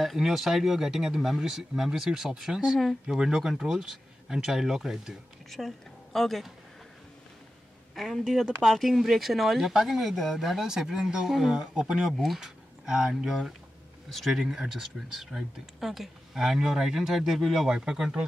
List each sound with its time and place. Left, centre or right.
0.0 s speech: centre
6.1 s speech: centre
7.9 s speech: centre
11.6 s speech: right